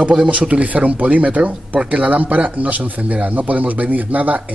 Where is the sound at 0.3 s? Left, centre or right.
Right.